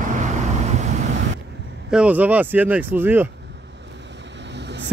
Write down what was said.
Evo za vas jedna ekskluziva.